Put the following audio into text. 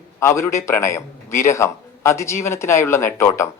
അവരുടെ പ്രണയം, വിരഹം, അതിജീവനത്തിനായുള്ള നെട്ടോട്ടം.